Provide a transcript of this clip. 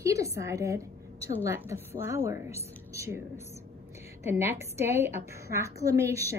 He decided to let the flowers choose. The next day, a proclamation.